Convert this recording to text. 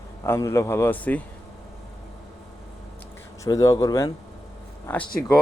আলহামদুলিল্লাহ ভালো আছি, সবাই দোয়া করবেন। আসছি।